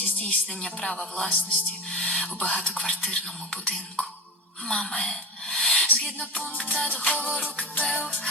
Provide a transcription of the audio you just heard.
Здійснення права власності у багатоквартирному будинку. Маме, згідно пункта договору КПУ.